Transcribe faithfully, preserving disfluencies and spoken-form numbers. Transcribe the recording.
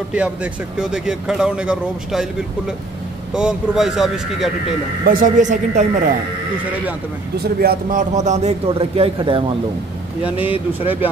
आप देख सकते हो, देखिए खड़ा होने का रोब स्टाइल बिल्कुल। तो अंकुर भाई साहब, इसकी क्या डिटेल है? भाई साहब, ये सेकंड टाइमर है। दूसरे ब्यांत में। दूसरे ब्यात में आठवां दांत एक तोड़ रखा, एक खड़ा है मान लो। यानी दूसरे ब्यांत।